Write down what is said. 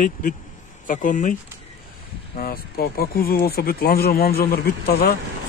Бүт законный. По кузову болсо, бүт лонжерон, лонжерондор бүт таза.